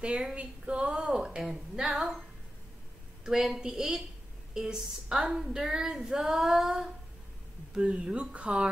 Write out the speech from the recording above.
There we go. And now, 28 is under the blue card.